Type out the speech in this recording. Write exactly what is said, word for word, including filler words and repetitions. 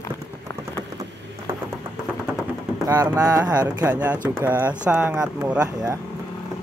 Karena harganya juga sangat murah ya.